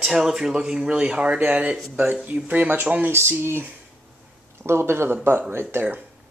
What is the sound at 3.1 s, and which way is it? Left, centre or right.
Speech, right.